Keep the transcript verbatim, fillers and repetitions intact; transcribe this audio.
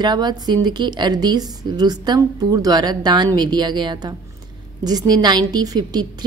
हैदराबाद सिंध के अर्दीस रुस्तमपुर द्वारा दान में दिया गया था, जिसने उन्नीस सौ तिरेपन।